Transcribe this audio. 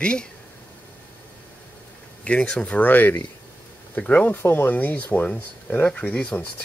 Getting some variety. The ground foam on these ones, and actually these ones